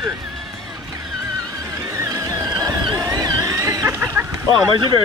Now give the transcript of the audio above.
Ó, mas de verdade.